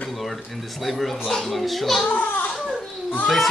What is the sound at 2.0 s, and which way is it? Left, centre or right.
Speech, left.